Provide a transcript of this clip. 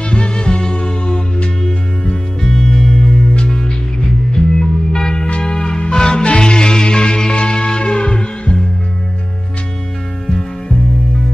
(no speech)